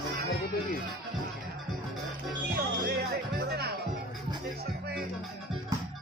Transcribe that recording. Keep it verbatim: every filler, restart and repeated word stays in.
Nomor pitu iki.